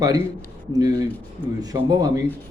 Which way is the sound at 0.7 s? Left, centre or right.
Centre.